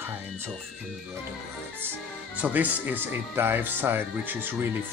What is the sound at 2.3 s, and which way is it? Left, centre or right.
Speech, right.